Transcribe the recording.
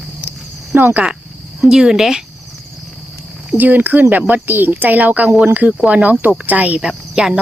ນ້ອງກະຢືນເດ້ ยืนขึ้นแบบบ่ติง ใจเรากังวลคือกลัวน้องตกใจ แบบย้าน